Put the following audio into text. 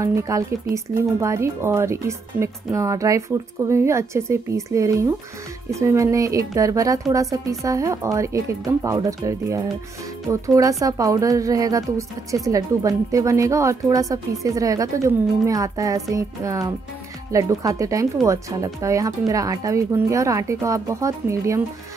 निकाल के पीस ली हूँ बारीक, और इस mix dry fruits को भी अच्छे से पीस ले रही हूँ। इसमें मैंने एक दरबरा थोड़ा सा पीसा है और एक एकदम पाउडर कर दिया है। तो थोड़ा सा पाउडर रहेगा तो उस अच्छे से लड्डू बनते बनेगा, और थोड़ा सा पीसेस रहेगा तो जो मुंह में आता है ऐसे ही लड्डू खाते टाइम तो वो अच्छा लगता है। यहाँ पे मेरा आटा भी भुन गया, और आटे को आप बहुत मीडियम